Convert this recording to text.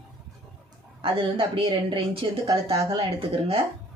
அதுலேருந்து அப்படியே 2.5 இன்ச்சு வந்து கழுத்து அகலம் எடுத்துக்கிறோங்க.